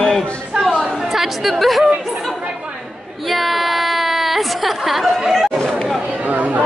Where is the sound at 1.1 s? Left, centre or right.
Centre.